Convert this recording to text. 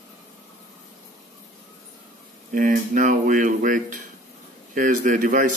And now we'll wait. Here's the device.